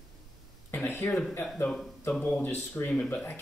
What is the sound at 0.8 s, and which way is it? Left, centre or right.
Speech, left.